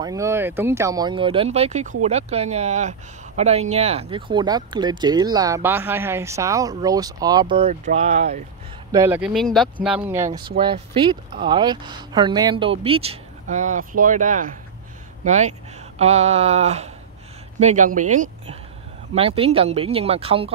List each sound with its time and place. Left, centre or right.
0.0 s speech: centre
8.9 s speech: centre